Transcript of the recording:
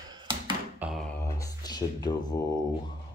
A středovou.